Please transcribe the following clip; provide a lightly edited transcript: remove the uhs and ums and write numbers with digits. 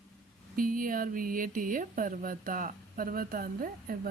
PARVATA, ಪರ್ವತ. ಪರ್ವತ ಅಂದರೆ.